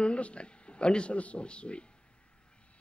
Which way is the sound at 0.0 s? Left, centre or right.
Left.